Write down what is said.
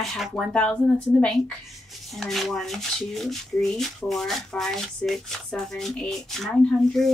I have 1,000 that's in the bank, and then 1, 2, 3, 4, 5, 6, 7, 8, 900.